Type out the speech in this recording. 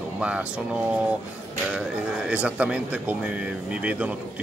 Ma sono esattamente come mi vedono tutti.